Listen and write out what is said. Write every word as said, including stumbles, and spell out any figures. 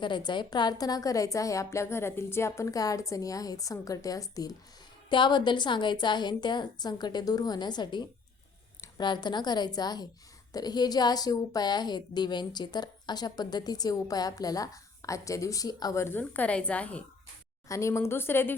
करायचं आहे, प्रार्थना करायचं आहे. आपल्या घरातील जे आपण काय अडचणी आहेत, संकटे असतील त्याबद्दल सांगायचं आहे आणि त्या संकटे दूर होण्यासाठी प्रार्थना करायचं आहे. तर हे जे असे उपाय आहेत दिव्यांचे, तर अशा पद्धतीचे उपाय आपल्याला आजच्या दिवशी आवर्जून करायचा आहे. आणि मग दुसऱ्या दिवशी.